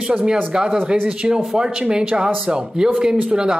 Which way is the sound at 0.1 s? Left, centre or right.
Right.